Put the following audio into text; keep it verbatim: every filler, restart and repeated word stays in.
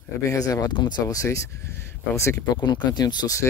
É bem reservado, como eu disse a vocês. Para você que procura um cantinho de sossego.